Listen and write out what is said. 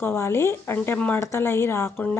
అంటే మడతలు అవి రాకుండా.